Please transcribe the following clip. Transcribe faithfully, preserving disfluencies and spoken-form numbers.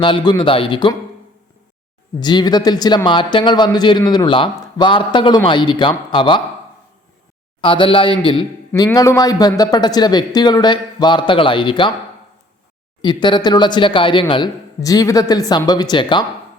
നൽകുന്നതായിരിക്കും. ജീവിതത്തിൽ ചില മാറ്റങ്ങൾ വന്നു ചേരുന്നതിനുള്ള വാർത്തകളുമായിരിക്കാം അവ. അതല്ല എങ്കിൽ നിങ്ങളുമായി ബന്ധപ്പെട്ട ചില വ്യക്തികളുടെ വാർത്തകളായിരിക്കാം. ഇത്തരത്തിലുള്ള ചില കാര്യങ്ങൾ ജീവിതത്തിൽ സംഭവിച്ചേക്കാം.